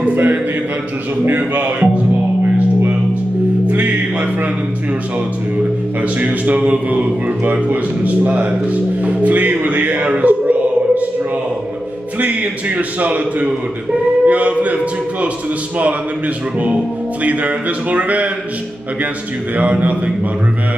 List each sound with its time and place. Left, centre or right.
0.0 s speech: right
2.4 s music: right
6.1 s speech: right
12.2 s speech: right
16.5 s speech: right
19.5 s speech: right